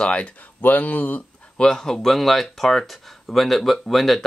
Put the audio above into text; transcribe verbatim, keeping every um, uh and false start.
Side. When well, when light part when the when the.